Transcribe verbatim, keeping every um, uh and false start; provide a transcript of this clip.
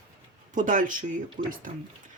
Подальшої якоїсь там.